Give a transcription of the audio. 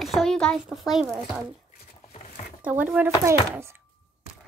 Show you guys the flavors on. So what were the flavors?